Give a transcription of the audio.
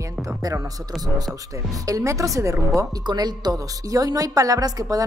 Pero nosotros somos austeros. El metro se derrumbó y con él todos. Y hoy no hay palabras que puedan